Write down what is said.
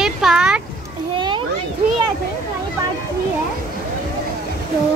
ये पार्ट है 3 I think, हाँ ये पार्ट 3 है। तो।